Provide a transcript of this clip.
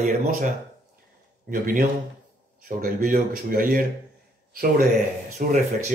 Hermosa, mi opinión sobre el vídeo que subió ayer, sobre su reflexión.